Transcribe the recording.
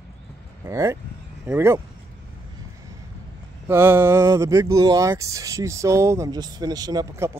All right, here we go. The big blue ox, she's sold. I'm just finishing up a couple